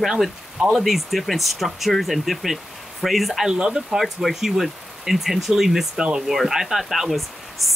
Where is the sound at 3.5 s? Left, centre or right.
Centre.